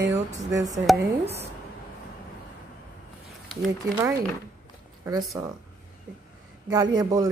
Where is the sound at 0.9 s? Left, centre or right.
Centre.